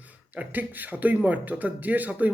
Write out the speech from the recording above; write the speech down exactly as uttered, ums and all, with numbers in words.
আর ঠিক সাতই মার্চ, অর্থাৎ যে সাতই